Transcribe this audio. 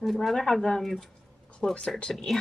I would rather have them closer to me.